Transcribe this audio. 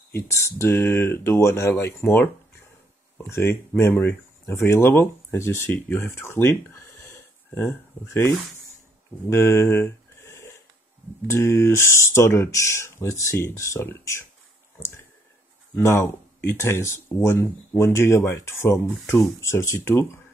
It's the one I like more. Okay, memory available. As you see, you have to clean. Okay, the storage. Let's see the storage. Now it has one gigabyte from 232.